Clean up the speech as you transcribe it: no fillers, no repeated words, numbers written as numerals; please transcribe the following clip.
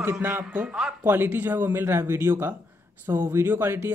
कितना आपको क्वालिटी जो है वो मिल रहा है वीडियो का। So video quality.